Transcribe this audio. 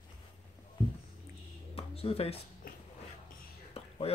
See the face.